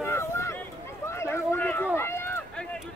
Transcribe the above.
Stay on your block.